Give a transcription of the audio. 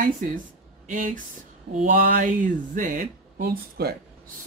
Is x y z whole square.